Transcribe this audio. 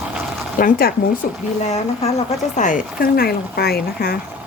หลังจากหมูสุกดีแล้วนะคะ เราก็จะใส่เครื่องในลงไปนะคะ